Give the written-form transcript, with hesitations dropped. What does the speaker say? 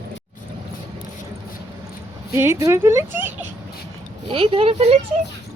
এই ধরে ফেলেছি, এই ধরে ফেলেছি।